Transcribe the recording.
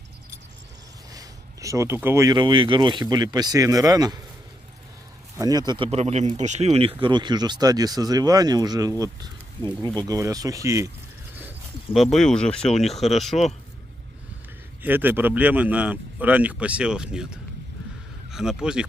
Что вот у кого яровые горохи были посеяны рано, они от этой проблемы пошли, у них горохи уже в стадии созревания, уже вот, ну, грубо говоря, сухие бобы, уже все у них хорошо. Этой проблемы на ранних посевах нет. А на поздних